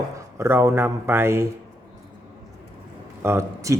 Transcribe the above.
เรานำไป ฉีด